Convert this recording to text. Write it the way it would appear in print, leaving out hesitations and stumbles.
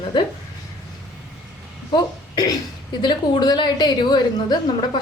അപ്പോൾ ഇതിൽ കൂടുതലായിട്ട് എരിവ് വരുന്നത് നമ്മുടെ